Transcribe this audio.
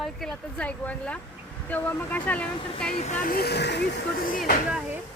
Call केला तर जायगव्हाणला, तेव्हा मग अशा आल्यानंतर काही इथं आम्ही विस्कटून गेलेलो आहे.